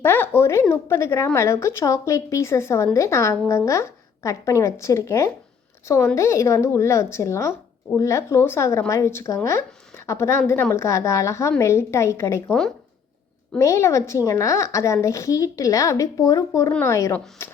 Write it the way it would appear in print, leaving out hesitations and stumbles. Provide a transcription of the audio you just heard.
இப்போ ஒரு 30 கிராம் அளவுக்கு சாக்லேட் பீசஸை வந்து நான் அங்கங்கே கட் பண்ணி வச்சுருக்கேன். ஸோ வந்து இதை வந்து உள்ளே வச்சிடலாம். உள்ளே க்ளோஸ் ஆகுற மாதிரி வச்சுக்கோங்க. அப்போ தான் வந்து நம்மளுக்கு அது அழகாக மெல்ட் ஆகி கிடைக்கும். மேலே வச்சிங்கன்னா அது அந்த ஹீட்டில் அப்படியே பொறு பொறுன்னு ஆயிரும்.